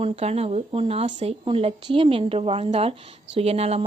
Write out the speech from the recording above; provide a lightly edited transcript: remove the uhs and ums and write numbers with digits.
உன் கனவு, உன் ஆசை, உன் லட்சியம் என்று வாழ்ந்தால் சுயநலமாக.